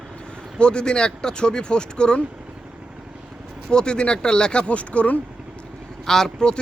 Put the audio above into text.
প্রতিদিন একটা ছবি পোস্ট করুন, প্রতিদিন একটা লেখা পোস্ট করুন, আর প্রতি